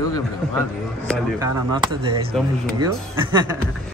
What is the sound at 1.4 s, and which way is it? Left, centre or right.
Speech, centre.